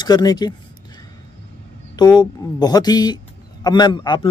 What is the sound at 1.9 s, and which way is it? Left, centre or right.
A man's voice, centre.